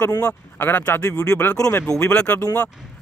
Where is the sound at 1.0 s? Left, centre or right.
Left.